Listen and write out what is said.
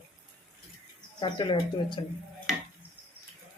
தட்டில் எடுத்து வச்சிடணும்.